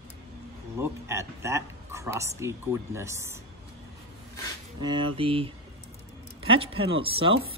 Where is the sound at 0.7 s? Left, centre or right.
Centre.